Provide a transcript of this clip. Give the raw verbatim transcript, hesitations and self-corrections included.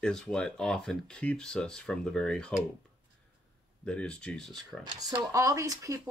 is what often keeps us from the very hope that is Jesus Christ. So all these people.